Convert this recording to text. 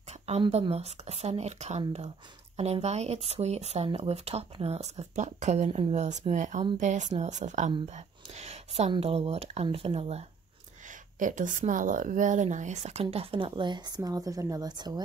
Amber Musk Scented Candle, an invited sweet scent with top notes of blackcurrant and rosemary on base notes of amber, sandalwood and vanilla. It does smell really nice. I can definitely smell the vanilla to it.